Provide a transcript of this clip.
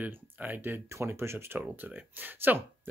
I did 20 push-ups total today. So.